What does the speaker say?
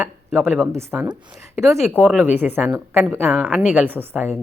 లోపలికి పంపిస్తాను. ఈరోజు ఈ కూరలో వేసేసాను, కానీ అన్నీ కలిసి వస్తాయని.